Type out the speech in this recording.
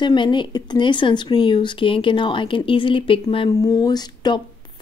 मैंने इतने sunscreen use किए हैं कि now I can easily pick my most top।